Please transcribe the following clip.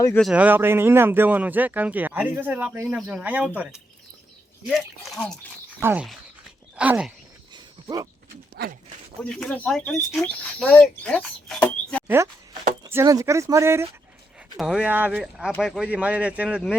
આવી ગયો છે. હવે આપણે એને ઇનામ દેવાનું છે, કારણ કે હારી ગયો છે એટલે આપણે ઇનામ દેવાનું. અહીંયા ઉતરે એ આલે આલે આલે. કોઈ ચેલેન્જ થાય કરીશ તું? હે હે, ચેલેન્જ કરીશ મારી હારે? હવે આ ભાઈ કોઈ દી મારી હારે ચેલેન્જ નહીં.